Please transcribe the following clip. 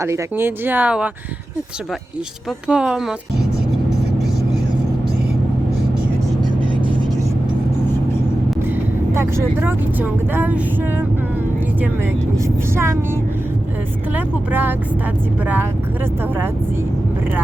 Ale i tak nie działa, więc trzeba iść po pomoc. Także drogi ciąg dalszy, jedziemy jakimiś wsiami, sklepu brak, stacji brak, restauracji brak.